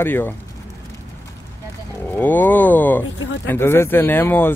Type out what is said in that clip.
Oh, entonces tenemos.